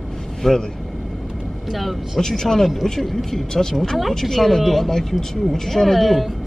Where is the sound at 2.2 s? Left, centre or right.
Centre.